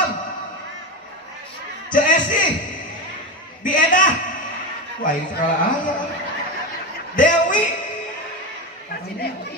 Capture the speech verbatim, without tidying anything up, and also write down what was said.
C S I, Bi Edah. Wah, ini segala aya. Dewi.